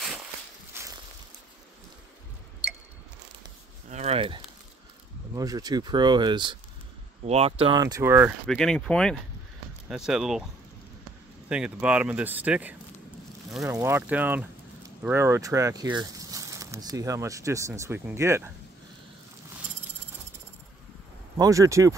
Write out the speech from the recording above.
All right, the Moasure 2 Pro has locked on to our beginning point. That's that little thing at the bottom of this stick. And we're going to walk down the railroad track here and see how much distance we can get. Moasure 2